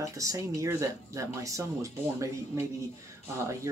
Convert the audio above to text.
About the same year that my son was born, maybe a year.